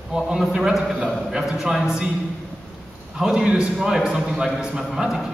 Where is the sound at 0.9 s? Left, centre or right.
Centre.